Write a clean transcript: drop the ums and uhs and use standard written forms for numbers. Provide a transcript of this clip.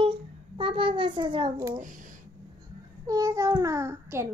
বাবার কাছে যাবো, নিয়ে যাও না। কেন?